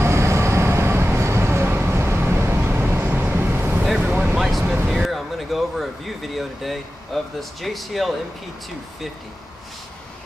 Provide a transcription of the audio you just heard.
Hey everyone, Mike Smith here. I'm going to go over a review video today of this JCL MP250.